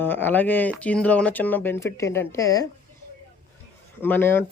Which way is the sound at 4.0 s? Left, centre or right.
Centre.